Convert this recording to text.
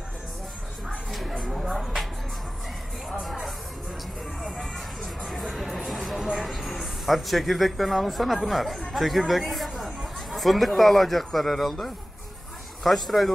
Hadi çekirdekten alınsana Pınar. Çekirdek. Fındık da alacaklar herhalde. Kaç liraydı?